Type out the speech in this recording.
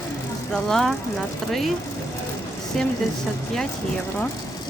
Здала на 3,75 євро.